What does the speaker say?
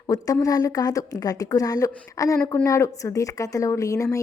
ఉత్తమురాలు కాదు, గటికురాలు అని అనుకున్నాడు. సుధీర్ కథలో లీనమై.